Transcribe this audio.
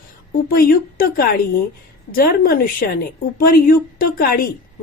उपयुक्त काळी जर मनुष्याने, उपयुक्त काळी.